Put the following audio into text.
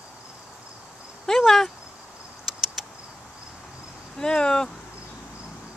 Layla. Hello.